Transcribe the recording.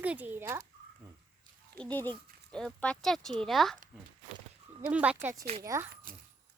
ചീര, ഇത് പച്ചച്ചീര, ഇതും പച്ചച്ചീര.